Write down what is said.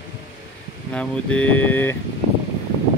Намуди.